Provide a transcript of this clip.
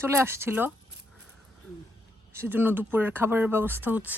চলে আসছিল, সেজন্য দুপুরের খাবারের ব্যবস্থা হচ্ছে।